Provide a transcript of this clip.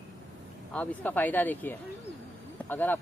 अब इसका फ़ायदा देखिए, अगर आप।